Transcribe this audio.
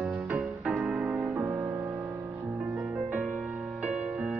(no speech)